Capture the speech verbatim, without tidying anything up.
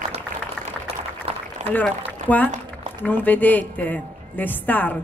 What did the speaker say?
Allora, qua non vedete le star.